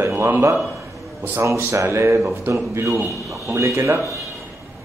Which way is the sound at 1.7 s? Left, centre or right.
Right.